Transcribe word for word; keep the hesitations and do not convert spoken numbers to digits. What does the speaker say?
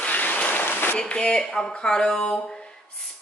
Did get avocado.